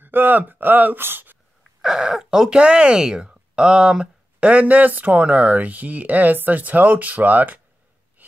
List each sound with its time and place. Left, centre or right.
0.0 s speech: right
1.8 s speech: centre; by 7.6 s right
8.2 s gasp: right